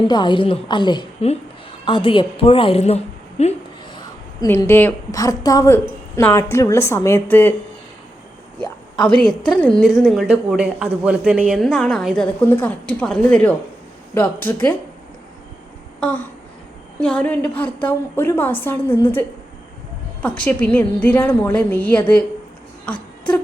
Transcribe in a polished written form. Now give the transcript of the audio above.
ആയിരുന്നു അല്ലേ? അത് എപ്പോഴായിരുന്നു? നിൻ്റെ ഭർത്താവ് നാട്ടിലുള്ള സമയത്ത് അവർ എത്ര നിന്നിരുന്നു നിങ്ങളുടെ കൂടെ? അതുപോലെ തന്നെ എന്നാണ് ആയത്? അതൊക്കെ ഒന്ന് കറക്റ്റ് പറഞ്ഞു തരുമോ ഡോക്ടർക്ക്? ആ, ഞാനും എൻ്റെ ഭർത്താവും ഒരു മാസമാണ് നിന്നത്. പക്ഷേ പിന്നെ എന്തിനാണ് മോളെ നീ അത് അത്ര